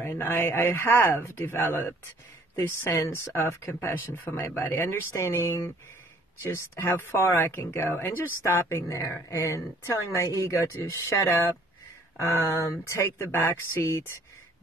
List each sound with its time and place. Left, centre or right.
0.0 s speech: left
12.2 s speech: left